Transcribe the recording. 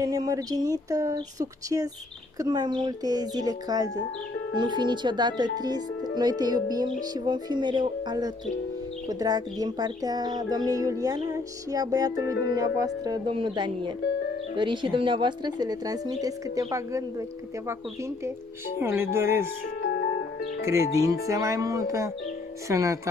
Nemărginită, succes, cât mai multe zile calde. Nu fi niciodată trist, noi te iubim și vom fi mereu alături. Cu drag din partea doamnei Iuliana și a băiatului dumneavoastră, domnul Daniel. Doriți și dumneavoastră să le transmiteți câteva gânduri, câteva cuvinte? Și eu le doresc credință mai multă, sănătate.